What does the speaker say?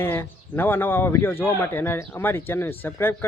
નવા નવા આવા વિડીયો જોવા માટે અને અમારી ચેનલને સબસ્ક્રાઈબ.